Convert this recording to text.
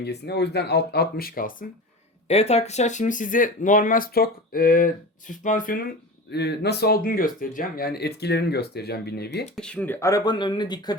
Dengesine. O yüzden 60 kalsın. Evet arkadaşlar, şimdi size normal stok süspansiyonun nasıl olduğunu göstereceğim. Yani etkilerini göstereceğim bir nevi. Şimdi arabanın önüne dikkat.